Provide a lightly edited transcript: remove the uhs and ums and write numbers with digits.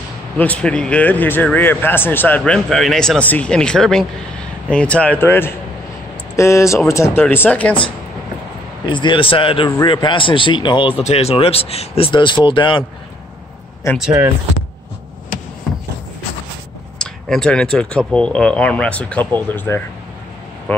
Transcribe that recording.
Looks pretty good. Here's your rear passenger side rim. Very nice. I don't see any curbing. And your tire thread is over 10 30 seconds. Here's the other side of the rear passenger seat. No holes, no tears, no rips. This does fold down and turn into a couple armrests with cup holders there.